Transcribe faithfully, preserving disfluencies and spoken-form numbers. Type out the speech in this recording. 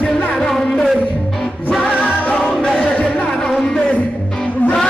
Your light on me. Ride on me. Your light on me. Ride.